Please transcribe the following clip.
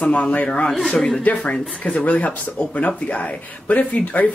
Some on later on to show you the difference, because it really helps to open up the eye. But if